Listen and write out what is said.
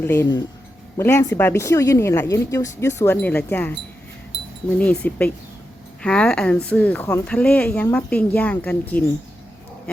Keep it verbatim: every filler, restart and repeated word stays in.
เล่นมื้อแลงสิบาร์บีคิวอยู่นี่ล่ะอยู่อยู่อยู่สวนนี่ล่ะจ้า มื้อนี้สิไป หาอันซื้อของทะเลอิหยังมาปิ้งย่างกันกิน